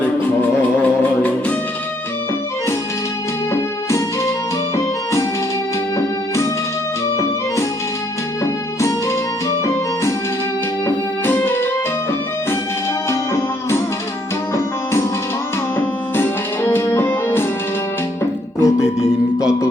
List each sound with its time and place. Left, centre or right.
0.8 s music: centre
3.5 s music: left
6.0 s music: left
9.6 s music: left
10.8 s music: left
13.1 s music: left
15.8 s music: left
18.6 s music: centre